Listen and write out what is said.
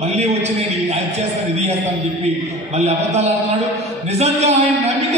మళ్ళీ వచ్చి నేను అది చేస్తాను ఇది చేస్తానని చెప్పి మళ్ళీ అబద్ధాలు ఆడుతున్నాడు. నిజంగా ఆయన నమ్మితే.